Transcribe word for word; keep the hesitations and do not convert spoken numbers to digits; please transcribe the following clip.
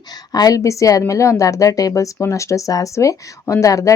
Oil ಬಿಸಿ ಆದಮೇಲೆ ಒಂದು ಅರ್ಧ ಟೇಬಲ್ ಸ್ಪೂನ್ ಅಷ್ಟು ಸಾಸಿವೆ, ಒಂದು ಅರ್ಧ.